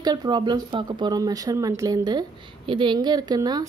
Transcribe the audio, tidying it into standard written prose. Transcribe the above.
Problems பார்க்க போகிறோம் மெஷர்மெண்ட்லேருந்து. இது எங்கே இருக்குன்னா